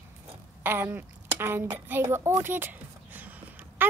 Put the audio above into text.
And they were ordered.